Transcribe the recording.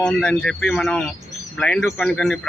ఉందని చెప్పి మనం బ్లైండ్ కొన్ని కొన్ని.